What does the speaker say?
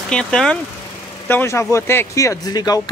Esquentando. Então eu já vou até aqui, ó, desligar o